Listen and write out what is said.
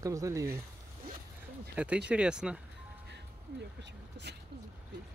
Заливе. Это интересно. Я почему-то сразу.